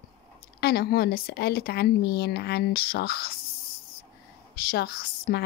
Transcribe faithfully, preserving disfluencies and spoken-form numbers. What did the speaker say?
أنا هون سألت عن مين؟ عن شخص، شخص. مع.